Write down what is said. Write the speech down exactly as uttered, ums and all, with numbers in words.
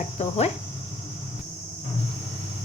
લાગતો હોય.